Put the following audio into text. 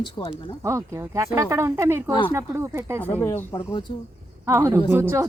ఉంచుకోవాలి మనం. Okay okay, అక్కడక్కడ ఉంటే మీరు కోసినప్పుడు పెట్టేసి అప్పుడప్పుడు పడుకోవచ్చు. అవును, కూర్చో.